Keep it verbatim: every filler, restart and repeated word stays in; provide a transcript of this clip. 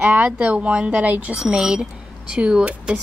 Add the one that I just made to this.